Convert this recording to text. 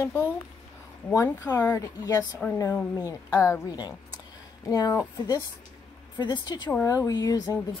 Simple one card yes or no reading. Now for this tutorial, we're using the